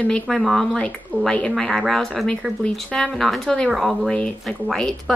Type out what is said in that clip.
To make my mom like lighten my eyebrows, I would make her bleach them, not until they were all the way like white, but